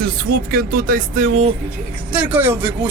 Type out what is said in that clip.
Słupkiem tutaj z tyłu, tylko ją wygłusić.